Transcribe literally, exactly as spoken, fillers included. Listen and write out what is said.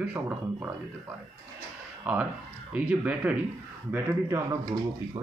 সব রকম করা যেতে পারে। আর এই যে ব্যাটারি, ব্যাটারিটা আমরা ভরবো কী করে?